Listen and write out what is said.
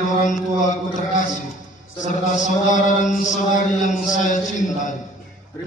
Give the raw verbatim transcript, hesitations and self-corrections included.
Orang tuaku terkasih, serta saudara dan saudari yang saya cintai.